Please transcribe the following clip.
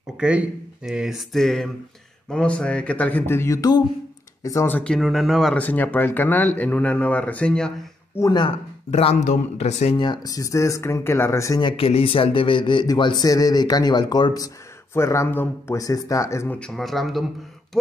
Ok, vamos a ver qué tal, gente de YouTube. Estamos aquí en una nueva reseña para el canal, en una nueva reseña, una random reseña. Si ustedes creen que la reseña que le hice al DVD, digo al CD de Cannibal Corpse fue random, pues esta es mucho más random.